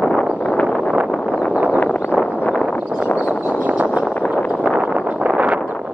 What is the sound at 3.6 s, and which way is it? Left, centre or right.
Vehicle, right.